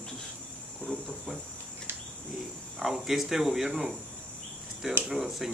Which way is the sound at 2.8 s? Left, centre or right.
Centre.